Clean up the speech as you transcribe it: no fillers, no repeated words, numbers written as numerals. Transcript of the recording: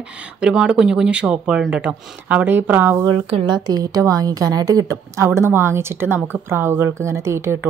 ഒരുപാട് കുഞ്ഞു കുഞ്ഞു ഷോപ്പുകളുണ്ട് കേട്ടോ. അവിടെ ഈ പ്രാവുകൾക്കുള്ള തീറ്റ വാങ്ങിക്കാനായിട്ട് കിട്ടും. അവിടുന്ന് വാങ്ങിച്ചിട്ട് നമുക്ക് പ്രാവുകൾക്ക് ഇങ്ങനെ തീറ്റ ഇട്ട്.